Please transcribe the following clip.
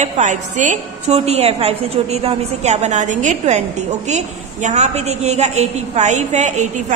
5 से छोटी है, 5 से छोटी है तो हम इसे क्या बना देंगे? 20। ओके, यहाँ पे देखिएगा 85 है, 85।